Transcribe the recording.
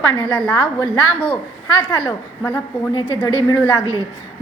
पाण्याला लाव व लांब हो, हात हलव. मला पोहण्याचे धडे मिळू लागले.